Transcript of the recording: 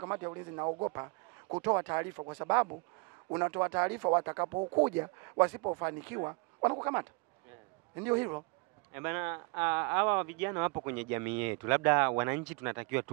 Kamati ya ulinzi naogopa kutoa taarifa kwa sababu unatoa taarifa, watakapokuja wasipofanikiwa wanakukamata. Ndio hivyo. Bana, hawa vijana wapo kwenye jamii yetu, labda wananchi tunatakiwa tu.